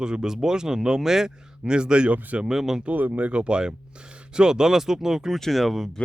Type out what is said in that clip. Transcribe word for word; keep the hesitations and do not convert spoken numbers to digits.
Дуже безбожно, але ми не здаємося. Ми мантулимо, ми копаємо. Все, до наступного включення.